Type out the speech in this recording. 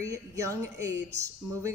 Young age, moving.